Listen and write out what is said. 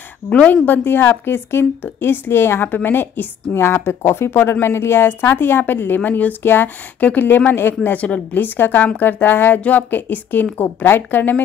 Glowing बनती है आपकी स्किन। तो इसलिए यहाँ पे मैंने यहाँ पे कॉफ़ी पाउडर मैंने लिया है, साथ ही यहाँ पे लेमन यूज़ किया है क्योंकि लेमन एक नेचुरल ब्लीच का काम करता है जो आपके स्किन को ब्राइट करने में।